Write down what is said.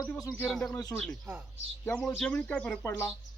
सुरुवातीपासून केरन टेक्नॉलॉजी सोडली, त्यामुळे जमिनीत काय फरक पडला?